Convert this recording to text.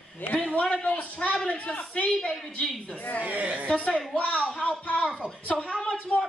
Been one of those traveling to see baby Jesus. To say, wow, how powerful. So how much more